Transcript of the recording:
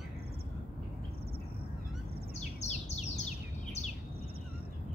(no speech)